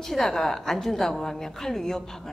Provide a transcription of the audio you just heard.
훔치다가 안 준다고 하면 칼로 위협하거나.